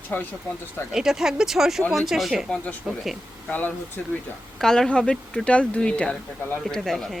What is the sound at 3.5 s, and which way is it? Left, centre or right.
Speech, left.